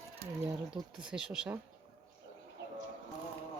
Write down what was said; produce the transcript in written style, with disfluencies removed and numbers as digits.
এই আরো ধরতেছে শসা।